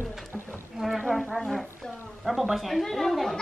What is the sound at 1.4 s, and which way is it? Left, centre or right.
Music, centre.